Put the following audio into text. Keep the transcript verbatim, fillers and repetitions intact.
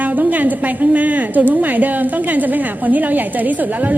เราต้องการจะไปข้างหน้า จุดมุ่งหมายเดิมต้องการจะไปหาคนที่เราอยากเจอที่สุดแล้วเรา